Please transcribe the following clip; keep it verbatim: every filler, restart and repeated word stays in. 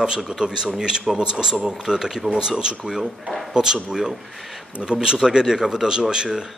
Zawsze gotowi są nieść pomoc osobom, które takiej pomocy oczekują, potrzebują. W obliczu tragedii, jaka wydarzyła się